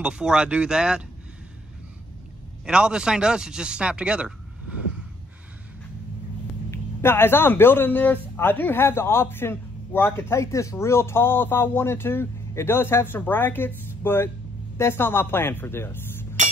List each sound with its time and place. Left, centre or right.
0.0 s speech: centre
2.6 s speech: centre
6.7 s a man's voice: centre
16.4 s clink: right